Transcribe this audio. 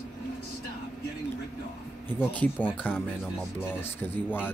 Stop getting ripped off. He gonna keep on commenting on my blogs because he watch.